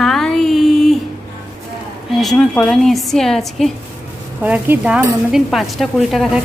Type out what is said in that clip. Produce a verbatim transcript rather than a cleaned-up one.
High, আসার সময় কলা নিয়ে এসেছি। আর আজকে কলার কি দাম, অন্যদিন পাঁচটা কুড়ি টাকা থাকে।